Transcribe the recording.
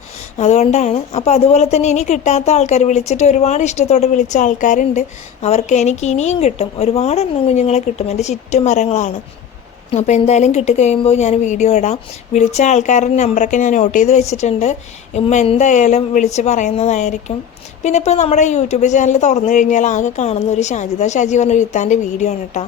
അതുകൊണ്ടാണ്. അപ്പോൾ അതുപോലെ തന്നെ ഇനി കിട്ടാത്ത ആൾക്കാർ വിളിച്ചിട്ട് ഒരുപാട് ഇഷ്ടത്തോടെ വിളിച്ച ആൾക്കാരുണ്ട്. അവർക്ക് എനിക്ക് ഇനിയും കിട്ടും, ഒരുപാടെണ്ണം കുഞ്ഞുങ്ങളെ കിട്ടും. എന്റെ ചുറ്റും മരങ്ങളാണ്. അപ്പോൾ എന്തായാലും കിട്ടിക്കഴിയുമ്പോൾ ഞാൻ വീഡിയോ ഇടാം. വിളിച്ച ആൾക്കാരുടെ നമ്പറൊക്കെ ഞാൻ നോട്ട് ചെയ്ത് വെച്ചിട്ടുണ്ട്. ഉമ്മ എന്തായാലും വിളിച്ച് പറയുന്നതായിരിക്കും. പിന്നെ ഇപ്പോൾ നമ്മുടെ യൂട്യൂബ് ചാനൽ തുറന്നു കഴിഞ്ഞാൽ ആകെ കാണുന്ന ഒരു ഷാജിദ ഷാജി പറഞ്ഞൊരു ഇത്താന്റെ വീഡിയോ ആണ് കേട്ടോ.